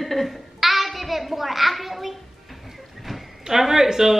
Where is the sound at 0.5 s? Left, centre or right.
Centre.